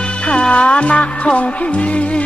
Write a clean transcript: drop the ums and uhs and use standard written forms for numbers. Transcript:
ฐานะของพี่